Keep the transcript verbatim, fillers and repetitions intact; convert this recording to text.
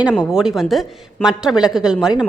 நம்ம ஓடி வந்து மற்ற விளக்குகள் மாதிரி நம்ம.